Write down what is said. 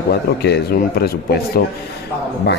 Que es un presupuesto.